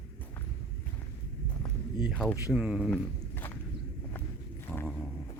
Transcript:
이 하우스는